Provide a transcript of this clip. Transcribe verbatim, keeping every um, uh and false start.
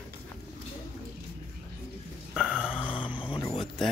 Um, I wonder what that.